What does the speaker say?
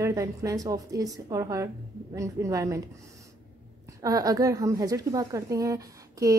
The influence of his or her environment. अगर हम hazard की बात करते हैं कि।